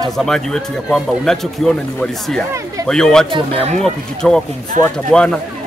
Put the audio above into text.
Watazamaji wetu ya kwamba unachokiona ni uhalisia. Kwa hiyo watu wameamua kujitoa kumfuata Bwana.